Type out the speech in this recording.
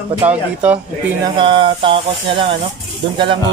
Patawag dito, yung pinaka-takos niya lang, ano? Doon ka lang.